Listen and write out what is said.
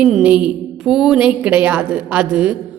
நெய், பூனை கிடையாது. அது.